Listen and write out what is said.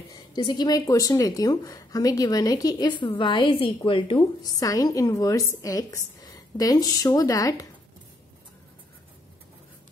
जैसे कि मैं एक क्वेश्चन लेती हूँ, हमें गिवन है कि if y is equal to sine inverse x then show that।